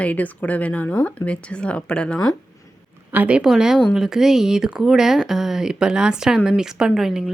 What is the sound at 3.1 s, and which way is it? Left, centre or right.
Speech, right.